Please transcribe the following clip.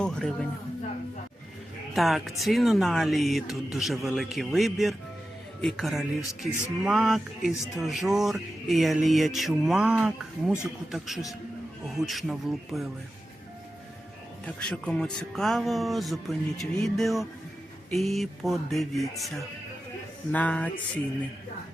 Гривень. Так, ціну на олії тут дуже великий вибір. І королівський смак, і стожор, і олія чумак. Музику так щось гучно влупили. Так що, кому цікаво, зупиніть відео і подивіться на ціни.